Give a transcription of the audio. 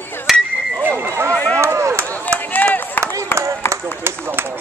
Go bases on ball.